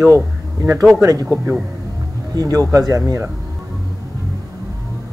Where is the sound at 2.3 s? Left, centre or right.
Right.